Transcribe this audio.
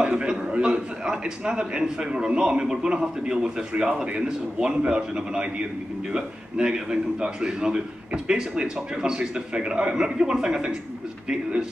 In favour? Well, it's neither in favour or not. I mean, we're going to have to deal with this reality, and this is one version of an idea that you can do it. Negative income tax rate is another. It's basically, it's up to countries to figure it out. I mean, I'll give you one thing I think is